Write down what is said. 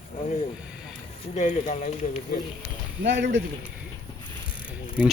না, এটা উঠে দিব।